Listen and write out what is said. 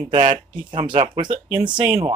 that he comes up with insane ones.